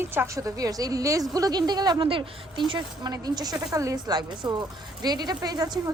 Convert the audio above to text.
400 viewers, এই লেসগুলো কিনতে গেলে আপনাদের 300 মানে 300-400 টাকা লেস লাগবে। সো রেডিটা পেয়ে যাচ্ছেন।